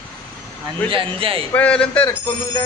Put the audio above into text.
5 5ആയി. ഇപ്പൊ ഏതായാലും തിരക്കൊന്നുമില്ല.